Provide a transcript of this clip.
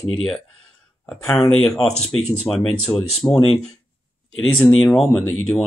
Idiot. Apparently, after speaking to my mentor this morning, it is in the enrollment that you do